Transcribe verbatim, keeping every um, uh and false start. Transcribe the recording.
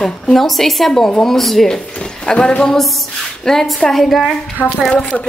Não sei se é bom, vamos ver. Agora vamos, né, descarregar. Rafaela foi pra